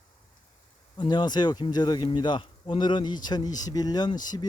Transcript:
안녕하세요, 김재덕입니다. 오늘은 2021년 11월